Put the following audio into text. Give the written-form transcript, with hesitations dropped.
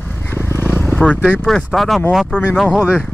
Por ter emprestado a moto pra mim dar um rolê.